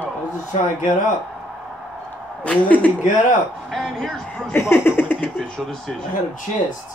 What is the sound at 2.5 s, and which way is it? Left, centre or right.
Speech, left.